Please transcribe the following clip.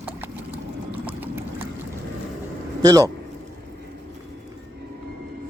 પી લો.